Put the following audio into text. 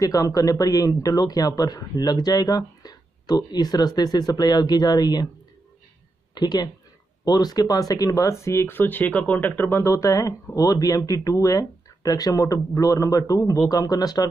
के काम करने पर ये इंटरलॉक यहाँ पर लग जाएगा, तो इस रास्ते से सप्लाई आगे जा रही है, ठीक है। और उसके 5 सेकंड बाद C106 का कॉन्टैक्टर बंद होता है और BMT2 है traction motor blower number 2 वो काम करना स्टार्ट।